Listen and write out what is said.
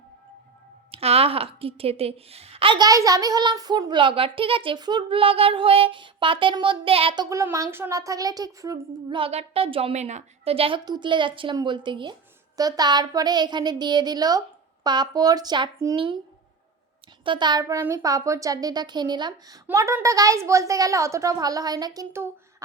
আহা কি খেতে! আর গাইজ, আমি হলাম ফুড ব্লগার, ঠিক আছে? ফুড ব্লগার হয়ে পাতের মধ্যে এতগুলো মাংস না থাকলে ঠিক ফুড ব্লগারটা জমে না। তো যাই হোক, তুতলে যাচ্ছিলাম বলতে গিয়ে। তো তারপরে এখানে দিয়ে দিল পাঁপড় চাটনি। তো তারপর আমি পাঁপড় চাটনিটা খেয়ে নিলাম। মটনটা গাইজ বলতে গেলে অতটাও ভালো হয় না, কিন্তু।